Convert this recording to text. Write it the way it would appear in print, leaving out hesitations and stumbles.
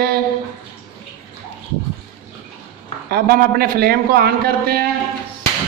अब हम अपने फ्लेम को ऑन करते हैं।